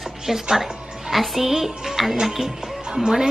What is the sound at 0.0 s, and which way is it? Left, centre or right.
Music, centre.